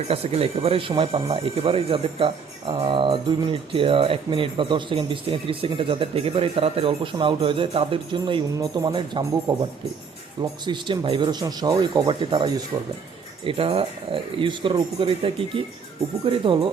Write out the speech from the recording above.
কাছে গেলে একেবারেই সময় পান না, একেবারেই যাদেরটা 2 মিনিট, 1 মিনিট বা 10 সেকেন্ড, 20 সেকেন্ড, 30 সেকেন্ডে যাদেরটা একেবারেই তাড়াতাড়ি অল্প সময় আউট হয়ে যায়, তাদের জন্য এই উন্নত মানের জাম্বো কভারটি lock system vibration সহ এই কভারটি তারা ইউজ করবেন। এটা ইউজ করার উপকারিতা কী কী? উপকারিতা হলো